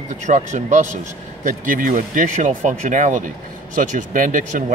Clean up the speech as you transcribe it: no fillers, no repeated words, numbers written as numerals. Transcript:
The trucks and buses that give you additional functionality, such as Bendix and